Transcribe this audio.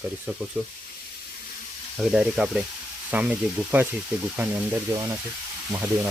કરી શકો છો. હવે ડાયરેક્ટ આપણે સામે જે ગુફા છે તે ગુફાની અંદર જવાના છે મહાદેવના.